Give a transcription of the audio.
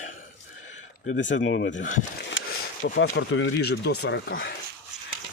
50 мм. По паспорту він ріже до 40.